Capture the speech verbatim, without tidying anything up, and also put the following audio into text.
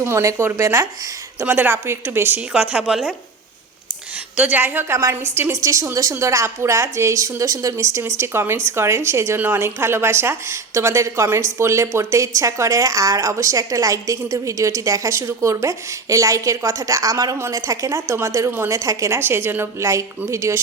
মনে করবে না, তোমাদের আপু একটু বেশি কথা বলে। তো যাই হোক, আমার মিষ্টি মিষ্টি সুন্দর সুন্দর আপুরা যে এই সুন্দর সুন্দর মিষ্টি মিষ্টি কমেন্টস করেন, সেই জন্য অনেক ভালোবাসা। তোমাদের কমেন্টস পড়লে পড়তে ইচ্ছা করে। আর অবশ্যই একটা লাইক দিয়ে কিন্তু ভিডিওটি দেখা শুরু করবে। এই লাইকের কথাটা আমারও মনে থাকে না, তোমাদেরও মনে থাকে না, সেই জন্য লাইক ভিডিও।